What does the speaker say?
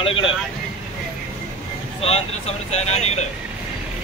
ആളുകള്, സ്വാതന്ത്ര്യ സമര സേനാനികള്.